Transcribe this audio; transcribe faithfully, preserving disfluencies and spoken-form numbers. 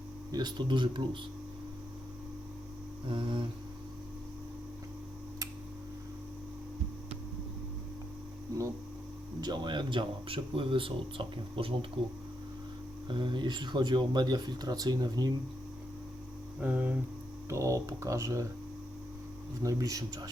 Jest to duży plus. No, działa jak działa. Przepływy są całkiem w porządku. Jeśli chodzi o media filtracyjne w nim, to pokażę w najbliższym czasie.